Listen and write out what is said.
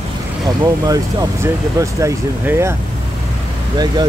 I'm almost opposite the bus station here. There goes.